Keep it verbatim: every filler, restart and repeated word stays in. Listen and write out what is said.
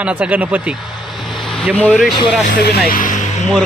मानाचा गणपती, जे मयुरेश्वर अष्टविनायक मोर.